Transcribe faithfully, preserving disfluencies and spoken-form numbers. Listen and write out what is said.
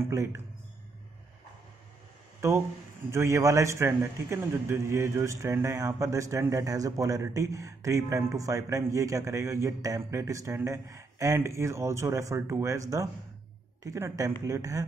Template. तो जो ये वाला स्ट्रैंड है, ठीक है ना, जो ये जो स्ट्रैंड है यहाँ पर, the strand that has a polarity three prime to five prime, ये क्या करेगा, ये टेम्पलेट स्ट्रैंड है and is also refer to as the, ठीक है ना, टेम्पलेट है।